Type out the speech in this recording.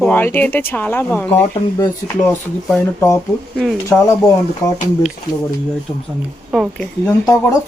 Quality అయితే చాలా బాగుంది. కాటన్ బేసిక్ లో వస్తుంది. పైన టాప్ చాలా బాగుంది. కాటన్ బేసిక్ లో కూడా ఈ ఐటమ్స్ అన్ని. ఇదంతా కూడా.